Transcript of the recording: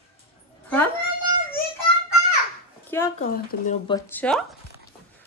हाँ क्या कहा था मेरा बच्चा?